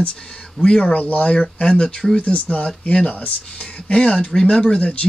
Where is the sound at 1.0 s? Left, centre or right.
Left.